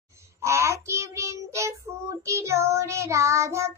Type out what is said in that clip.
একই বৃন্তে ফুটিল রে রাধা।